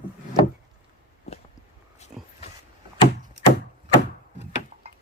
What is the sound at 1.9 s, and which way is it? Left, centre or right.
Dog, left.